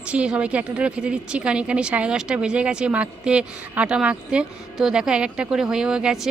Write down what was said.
সবাইকে একটা একটা করে খেতে দিচ্ছি, কারণ এখানে 10:30 বেজে গেছে মাখতে, আটা মাখতে। তো দেখো এক একটা করে হয়েও গেছে।